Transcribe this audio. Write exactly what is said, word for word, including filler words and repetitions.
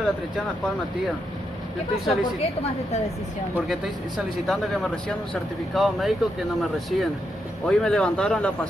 La Trechana Juan Matías. Yo ¿Qué pasó? ¿Por qué tomaste esta decisión? Porque estoy solicitando que me reciban un certificado médico que no me reciben. Hoy me levantaron la